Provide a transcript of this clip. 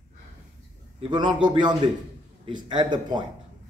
It will not go beyond this. It's at the point.